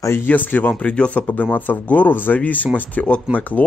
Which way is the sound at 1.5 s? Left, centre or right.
Left.